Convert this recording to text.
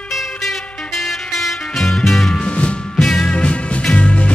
(no speech)